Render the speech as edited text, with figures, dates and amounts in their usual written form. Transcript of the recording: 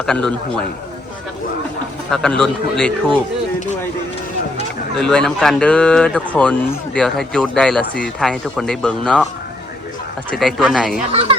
ากันลุ้นหวย พากันลุ้นเลขธูป รวยๆ นำกันเด้อทุกคน เดี๋ยวถ้าจุดได้ละสิถ่ายให้ทุกคนได้เบิ่งเนาะ ว่าสิได้ตัวไหน